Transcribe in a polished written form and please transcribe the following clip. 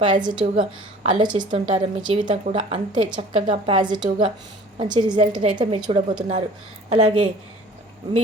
పాజిటివ్గా ఆలోచిస్తుంటారో మీ జీవితం కూడా అంతే చక్కగా పాజిటివ్గా మంచి రిజల్ట్ని అయితే మీరు చూడబోతున్నారు. అలాగే మీ.